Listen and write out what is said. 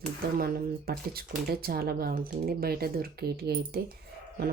మనం పట్టించుకుంటే చాలా బాగుంటుంది. బయట దొరికేటి అయితే మనం.